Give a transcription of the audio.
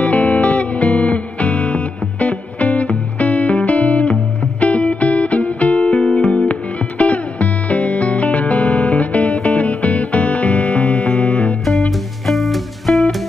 (no speech)